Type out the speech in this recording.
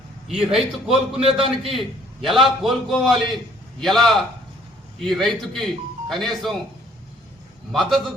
ఈ రైతు కోలుకునేదానికి ఎలా కోలుకోవాలి, ఎలా ఈ రైతుకి కనీసం మద్దతు.